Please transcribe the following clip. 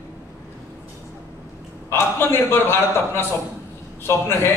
आत्मनिर्भर भारत अपना स्वप्न है।